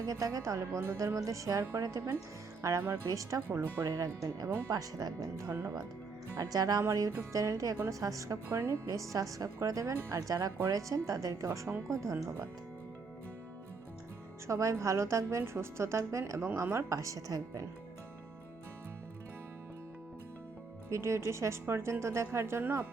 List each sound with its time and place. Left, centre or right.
0.1 s a woman's voice: right
3.9 s speech: right
6.8 s a woman's voice: right
8.4 s a woman's voice: right
10.2 s a woman's voice: right
14.4 s a woman's voice: right
20.9 s a woman's voice: right